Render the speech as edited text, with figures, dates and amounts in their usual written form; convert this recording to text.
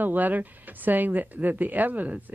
A letter saying that the evidence.